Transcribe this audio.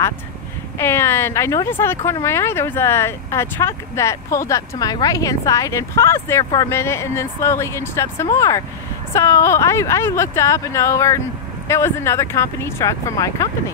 And I noticed out of the corner of my eye there was a truck that pulled up to my right-hand side and paused there for a minute and then slowly inched up some more. So I looked up and over, and it was another company truck from my company.